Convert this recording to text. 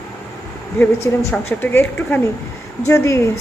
ভেবেছিলাম সংসারটাকে একটুখানি যদি